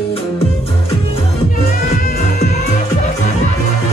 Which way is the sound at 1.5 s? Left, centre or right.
Left.